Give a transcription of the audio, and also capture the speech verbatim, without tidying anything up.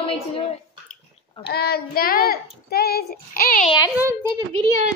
Want me to do it? Uh, that that is. Hey, I don't take a video.